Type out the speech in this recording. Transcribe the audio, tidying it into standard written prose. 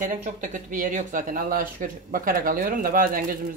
Çok da kötü bir yeri yok zaten. Allah'a şükür bakarak alıyorum da bazen gözümüz.